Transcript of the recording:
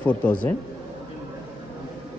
4000.